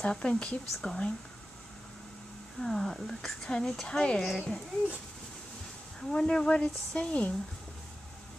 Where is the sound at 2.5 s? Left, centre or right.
Centre.